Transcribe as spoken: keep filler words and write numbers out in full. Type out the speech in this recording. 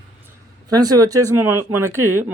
Friends, ఇవి వచ్చేసి మనకి.